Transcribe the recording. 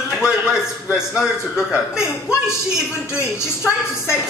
Wait, wait, there's nothing to look at. I mean, what is she even doing? She's trying to set.